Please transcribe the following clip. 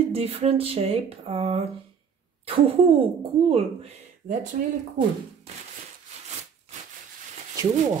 Different shape. Oh, cool. That's really cool. Cool.